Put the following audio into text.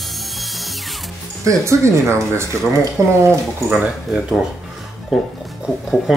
で、次になんですけども、この僕がね、ここ。